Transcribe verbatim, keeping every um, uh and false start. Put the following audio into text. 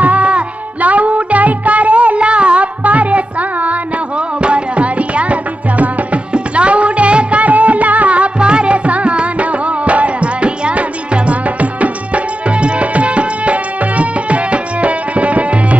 लौडै करेला परेशान हो बर हरिया बिचवा, लौडे करेला परेशान हो बर हरिया बिचवा।